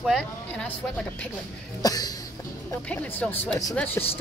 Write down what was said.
Sweat, and I sweat like a piglet. Well, piglets don't sweat, so that's just stupid.